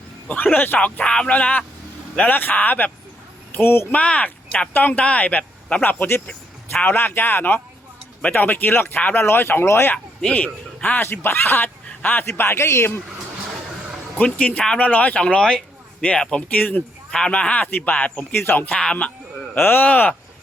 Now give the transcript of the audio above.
เหลือสองชามแล้วนะ แล้วราคาแบบ ถูกมากจับต้องได้แบบสำหรับคนที่ชาวรากหญ้าเนาะ ไม่ต้องไปกินหรอกชามละ100 200อ่ะ นี่50 บาท50 บาทก็อิ่ม คุณกินชามละ100 200เนี่ย ผมกินชามละ50 บาท ผมกินสองชามอ่ะ เออ